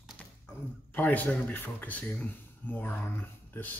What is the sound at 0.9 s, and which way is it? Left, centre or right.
Speech, left.